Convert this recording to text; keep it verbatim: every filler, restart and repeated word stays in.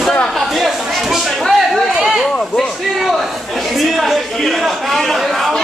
Cabeça. Boa, boa. Respira, respira, calma, calma.